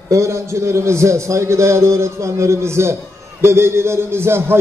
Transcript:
Öğrencilerimize, saygıdeğer öğretmenlerimize ve velilerimize.